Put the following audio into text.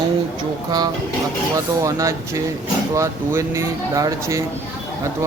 ઘઉં, ચોખા અથવા તો અનાજ છે અથવા તુવેરની દાળ છે અથવા.